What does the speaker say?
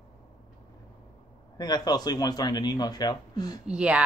I think I fell asleep once during the Nemo show. Yeah.